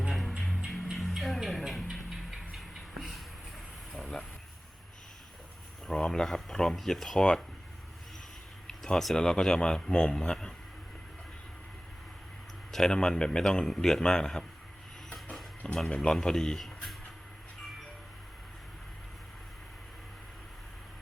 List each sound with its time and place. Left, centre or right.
0.1 s music: centre
0.9 s a sound: centre
2.9 s music: centre
3.9 s a sound: centre
5.9 s speech: centre
8.6 s speech: centre
12.7 s speech: centre
15.6 s speech: left
16.0 s speech: centre